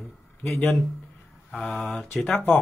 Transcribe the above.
nghệ nhân chế tác vỏ.